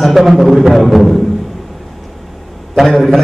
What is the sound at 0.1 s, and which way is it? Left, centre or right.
A man's voice, centre.